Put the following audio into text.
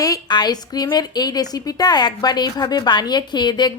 এই আইসক্রিমের এই রেসিপিটা একবার এইভাবে বানিয়ে খেয়ে দেখবে।